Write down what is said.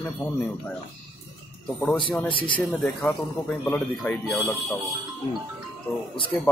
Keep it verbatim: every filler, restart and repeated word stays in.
ने फोन नहीं उठाया। तो पड़ोसियों ने शीशे में देखा तो उनको कहीं ब्लड दिखाई दिया उलटता हुआ। तो उसके।